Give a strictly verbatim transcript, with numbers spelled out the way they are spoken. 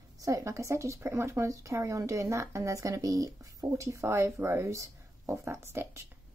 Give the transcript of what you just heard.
So like I said, you just pretty much want to carry on doing that, and there's gonna be forty-five rows of that stitch.